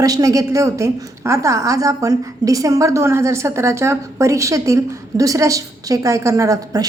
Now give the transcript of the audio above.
प्रश्न घेतले होते. आता आज आपण डिसेंबर 2017च्या परीक्षेतील दुसऱ्या शिफ्टचे काय करणार आहोत प्रश्न.